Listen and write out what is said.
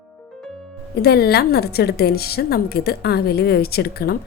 ഇതെല്ലാം നിറച്ചെടുത്തതിന് ശേഷം നമുക്കിത് ആവിയിൽ വേവിച്ചെടുക്കണം.